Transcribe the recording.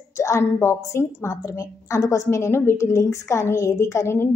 Unboxing మాత్రమే. అందుకోసమే నేను వీటి లింక్స్ కానీ ఏది కానీ నేను.